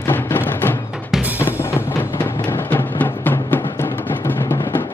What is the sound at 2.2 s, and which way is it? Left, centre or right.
Music, left.